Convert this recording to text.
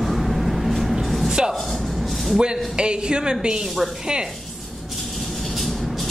So when a human being repents,